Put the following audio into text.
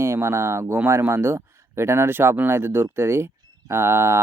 మన గోమారి మందు వెటర్నరీ షాపులో అయితే దొరుకుతుంది.